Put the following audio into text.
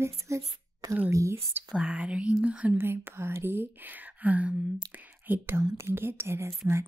This was the least flattering on my body. I don't think it did as much.